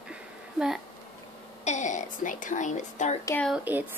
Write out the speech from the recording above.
But it's nighttime, it's dark out, it's